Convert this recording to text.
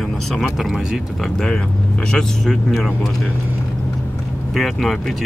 Она сама тормозит и так далее. А сейчас все это не работает. Приятного аппетита.